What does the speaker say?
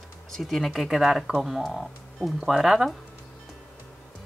Así tiene que quedar como un cuadrado.